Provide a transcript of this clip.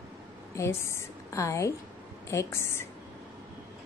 SIX.